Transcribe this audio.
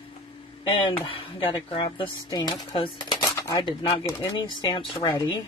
And I gotta grab the stamp because I did not get any stamps ready.